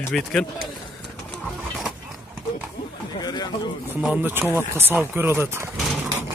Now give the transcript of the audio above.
Билбейт экен. Кунанды чоң атка салып көрүп атат.